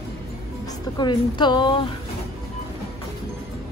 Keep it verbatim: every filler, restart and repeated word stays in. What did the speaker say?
Gusto ko rin to.